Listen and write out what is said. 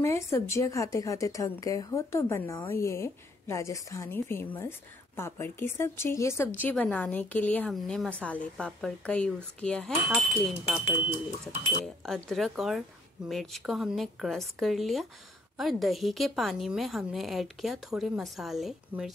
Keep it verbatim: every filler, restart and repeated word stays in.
में सब्जियां खाते खाते थक गए हो तो बनाओ ये राजस्थानी फेमस पापड़ की सब्जी। ये सब्जी बनाने के लिए हमने मसाले पापड़ का यूज़ किया है, आप प्लेन पापड़ भी ले सकते हैं। अदरक और मिर्च को हमने क्रश कर लिया और दही के पानी में हमने ऐड किया थोड़े मसाले, मिर्च।